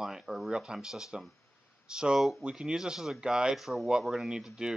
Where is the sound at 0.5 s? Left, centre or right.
Centre.